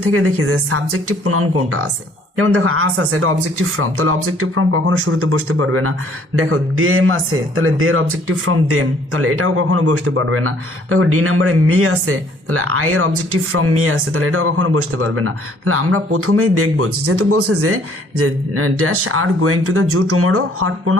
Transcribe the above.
থেকে দেখি যে সাবজেক্টিভ প্রোনাউন কোনটা আছে। যেমন দেখো, আস আছে, এটা অবজেক্টিভ ফর্ম, তাহলে অবজেক্টিভ ফর্ম কখনো শুরুতে বসতে পারবে না। দেখো, দেম আছে, তাহলে দের objective form them, তাহলে এটাও কখনো বসতে পারবে না। দেখো, ডি নাম্বারে মি আছে, তাহলে আই এর objective form me আছে, তাহলে এটাও কখনো বসতে পারবে না। তাহলে আমরা প্রথমেই দেখবো যে যেহেতু বলছে যে dash are going to the zoo tomorrow, what pronoun.